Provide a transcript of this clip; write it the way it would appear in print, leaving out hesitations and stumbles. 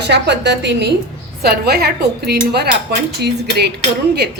अशा पद्धतीने सर्व ह्या टोकरींवर आपण चीज ग्रेट करून घेतले.